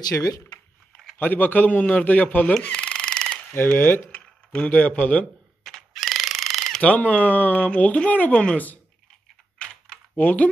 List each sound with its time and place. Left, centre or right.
1.1 s a man's voice: left
2.7 s a sound: left
3.4 s speech: left
4.1 s a sound: left
4.6 s a man's voice: left
5.6 s fowl: centre
5.9 s mechanisms: centre
6.8 s speech: left
7.6 s speech: left
8.3 s a woman's voice: left
10.1 s a man's voice: left